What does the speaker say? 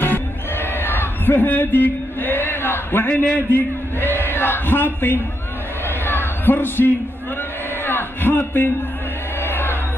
فهاديك وعلى ديك حاطين فرشين حاطين.